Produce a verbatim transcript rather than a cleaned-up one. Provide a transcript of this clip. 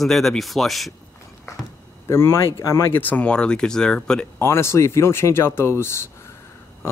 There, that'd be flush. There might, I might get some water leakage there, but honestly, if you don't change out those